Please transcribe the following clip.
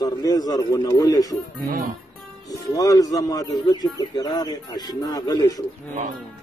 پسرلی زرغونولی شو. سوال زما د زړه چې پکې راغی اشنا غلی شو.